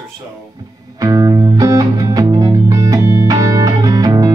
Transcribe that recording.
Or so.